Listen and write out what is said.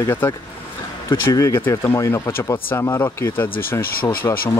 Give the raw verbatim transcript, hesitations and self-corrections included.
Végetek. Tücsi, véget ért a mai nap a csapat számára, két edzésen és a sorsoláson.